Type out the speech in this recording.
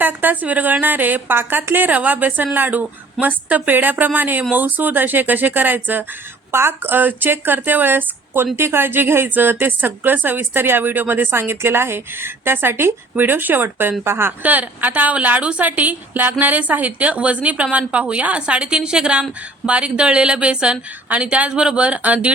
टाकताच विरघळणारे पाकातले रवा बेसन लाडू मस्त पेढ्याप्रमाणे मऊसूद असे कसे करायचं, पाक चेक करते वेळेस कोणती काळजी घ्यायचं ते सगळं सविस्तर या व्हिडिओमध्ये सांगितलेलं आहे. त्यासाठी व्हिडिओ शेवटपर्यंत पहा. तर आता लाडूसाठी लागणारे साहित्य वजनी प्रमाण पाहूया. 350 ग्राम बारीक दळलेलं बेसन आणि त्याचबरोबर 1.5